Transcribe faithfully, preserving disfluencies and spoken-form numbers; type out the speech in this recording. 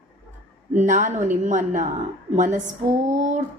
ನಾನು ನಿಮ್ಮನ್ನು ಮನಸ್ಫೂರ್ತಿ.